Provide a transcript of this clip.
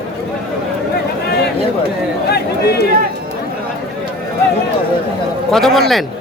কত বললেন?